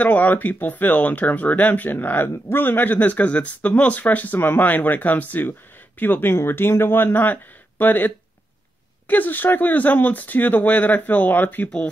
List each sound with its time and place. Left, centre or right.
0.0 s speech: left